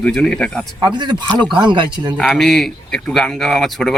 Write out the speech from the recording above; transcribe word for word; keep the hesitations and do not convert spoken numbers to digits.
দুজনেই এটা কাজ। আপনি তো একটা ভালো গান গাইছিলেন দেখলাম। আমি একটু গান গাওয়া আমার ছোটবেলা।